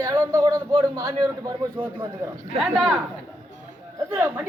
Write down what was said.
இழந்த கூட வந்து போடு, மாமியார் விட்டு மறுபடியும் சோத்துக்கு வந்துக்கிறோம். ஏண்டா? எந்திரா, மணி.